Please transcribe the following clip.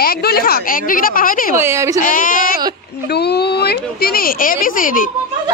1 2 লিখক, 1 2 কেইটা পাহৰি থাকিব। 1 2 3 ABCD।